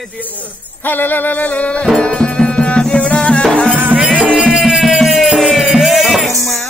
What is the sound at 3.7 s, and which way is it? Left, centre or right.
Music, right.